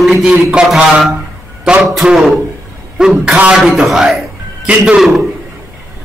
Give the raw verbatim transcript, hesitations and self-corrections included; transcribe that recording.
দুর্নীতির কথা তথ্য উদ্ঘাটিত হয়। কিন্তু।